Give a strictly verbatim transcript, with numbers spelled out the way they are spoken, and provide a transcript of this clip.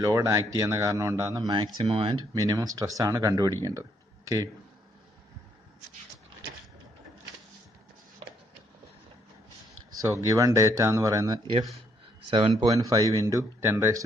Load act ചെയ്യുന്ന കാരണം ഉണ്ടാകുന്ന maximum and minimum സ്ട്രെസ്സാണ് കണ്ടുപിടിക്കേണ്ടത്. Okay, so given data എന്ന് പറയുന്നത് F seven point five into ten raise.